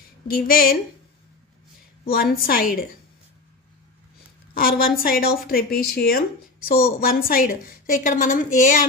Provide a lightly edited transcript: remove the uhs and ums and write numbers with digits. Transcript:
Given one side or one side of trapezium. So one side, so ఇక్కడ మనం ఏ.